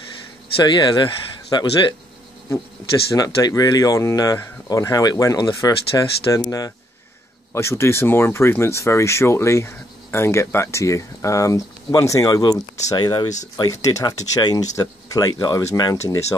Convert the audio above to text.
So yeah, that was it. Just an update really on how it went on the first test, and I shall do some more improvements very shortly and get back to you. One thing I will say though is I did have to change the plate that I was mounting this